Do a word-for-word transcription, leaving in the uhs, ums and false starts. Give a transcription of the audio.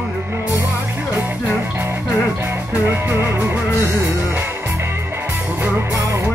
You know I just can't, can't, can't turn away.